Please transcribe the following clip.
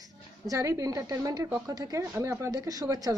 জারিফ এন্টারটেনমেন্টের পক্ষ থেকে আমি আপনাদেরকে শুভেচ্ছা।